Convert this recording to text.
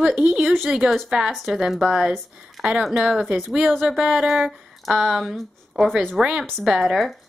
He usually goes faster than Buzz. I don't know if his wheels are better, or if his ramp's better.